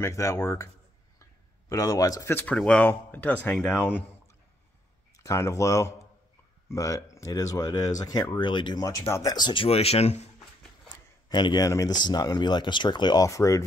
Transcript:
Make that work. But otherwise, it fits pretty well. It does hang down kind of low, but it is what it is. I can't really do much about that situation. And again, I mean, this is not going to be like a strictly off-road.